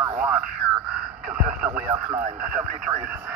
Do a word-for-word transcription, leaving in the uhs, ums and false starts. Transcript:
Watch, you're consistently S nine. seventy-threes.